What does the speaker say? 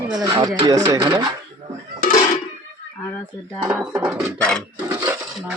আর কি আছে এখানে? আর আছে ডাল আছে। ডাল।